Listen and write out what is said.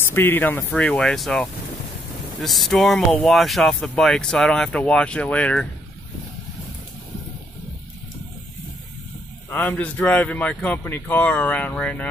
Speeding on the freeway, so this storm will wash off the bike so I don't have to wash it later. I'm just driving my company car around right now.